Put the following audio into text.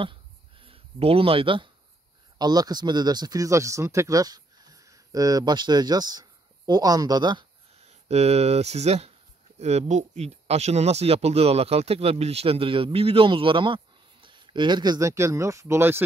Dolunay'da Allah kısmet ederse filiz aşısını tekrar başlayacağız. O anda da size bu aşının nasıl yapıldığıyla alakalı tekrar bilinçlendireceğiz. Bir videomuz var ama herkes denk gelmiyor. Dolayısıyla